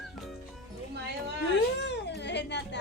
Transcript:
รู้ไหมว่า